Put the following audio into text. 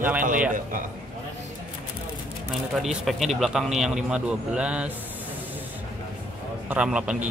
Nyalain dulu ya. Nah, ini tadi speknya di belakang nih, yang 512 RAM 8 GB.